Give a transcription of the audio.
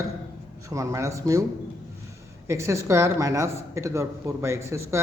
সমান minus mu x square minus a to the power four by x square.